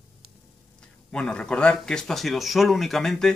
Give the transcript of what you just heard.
Bueno, recordar que esto ha sido solo únicamente